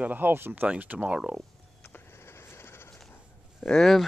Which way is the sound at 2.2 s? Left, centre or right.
Left.